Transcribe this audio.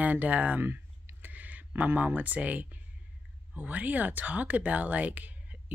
And my mom would say, what do y'all talk about? Like,